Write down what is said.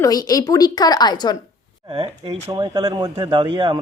এই পরীক্ষার আয়োজন। হ্যাঁ, এই সময়কালের মধ্যে দাঁড়িয়ে আমরা।